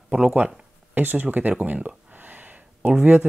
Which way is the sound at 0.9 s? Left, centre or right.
Right.